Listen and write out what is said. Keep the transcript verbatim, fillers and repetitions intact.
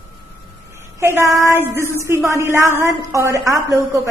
Hey guys, this is Pimoni Lahan और आप लोगों को।